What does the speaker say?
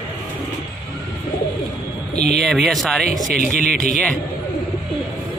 ये है भैया सारे सेल के लिए, ठीक है।